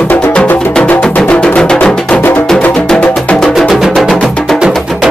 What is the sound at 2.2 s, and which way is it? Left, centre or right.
Music, left.